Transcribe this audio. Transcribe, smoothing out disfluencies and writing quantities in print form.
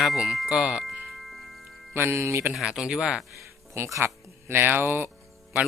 ครับผมก็ มันมีปัญหาตรงที่ว่าผมขับแล้วมัน